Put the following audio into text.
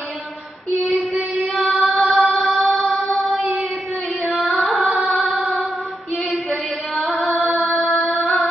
యేసయ్యా, యేసయ్యా, యేసయ్యా.